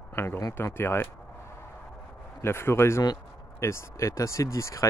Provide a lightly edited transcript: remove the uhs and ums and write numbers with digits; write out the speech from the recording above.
un grand intérêt. La floraison est assez discrète.